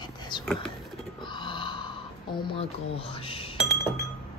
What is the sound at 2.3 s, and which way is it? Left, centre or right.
Speech, centre.